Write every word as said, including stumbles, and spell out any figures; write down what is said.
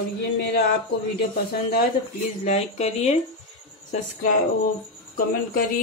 और ये मेरा आपको वीडियो पसंद आए तो प्लीज़ लाइक करिए, सब्सक्राइब वो कमेंट करिए।